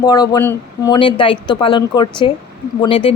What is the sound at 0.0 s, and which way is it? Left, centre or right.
Speech, centre.